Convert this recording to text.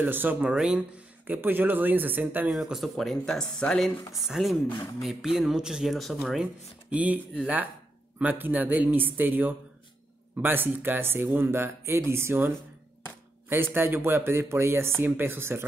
Yellow Submarine, que pues yo los doy en 60, a mí me costó 40. Salen, me piden muchos Yellow Submarine. Y la Máquina del Misterio básica, segunda edición. Esta yo voy a pedir por ella 100 pesos.